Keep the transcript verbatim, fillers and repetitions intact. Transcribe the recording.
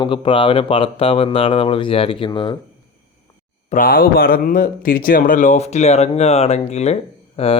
നമുക്ക് പ്രാവിനെ പറത്താമെന്നാണ് നമ്മൾ വിചാരിക്കുന്നത്. പ്രാവ് പറന്ന് തിരിച്ച് നമ്മുടെ ലോഫ്റ്റിൽ ഇറങ്ങുകയാണെങ്കിൽ.